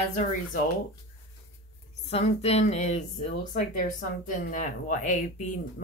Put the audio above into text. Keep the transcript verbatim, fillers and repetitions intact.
As a result, something is, it looks like there's something that will A, be.